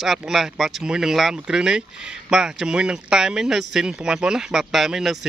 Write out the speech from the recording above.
ស្អាតផងដែរបាទជាមួយនឹងឡានមួយគ្រឿងនេះបាទជាមួយនឹងតែមនៅស៊ីនពុកម៉ែបងប្អូនណាបាទតែមនៅស៊ី។